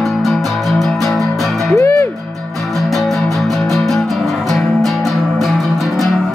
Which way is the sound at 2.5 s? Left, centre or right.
Centre.